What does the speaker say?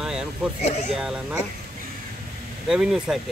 Enforcement చేయాలన్నా revenue శాఖ.